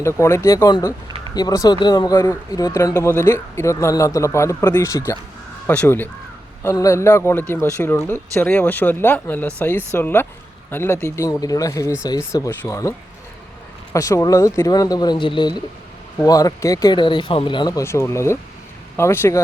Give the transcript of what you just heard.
അതിന്റെ ക്വാളിറ്റിയൊക്കെ ഉണ്ട്. ഈ പ്രസവത്തിന് നമുക്കൊരു 22 മുതൽ 24-നകത്തുള്ള പാല് പ്രതീക്ഷിക്കാം പശുവിൽ. അതിനുള്ള എല്ലാ ക്വാളിറ്റിയും പശുവിലുണ്ട്. ചെറിയ പശുവല്ല, നല്ല സൈസുള്ള നല്ല തീറ്റയും കൂട്ടിയുള്ള ഹെവി സൈസ് പശുവാണ്. പശു ഉള്ളത് തിരുവനന്തപുരം ജില്ലയിൽ പൂവാർ KK dairy ഫാമിലാണ് പശു ഉള്ളത്. ആവശ്യക്കാർ.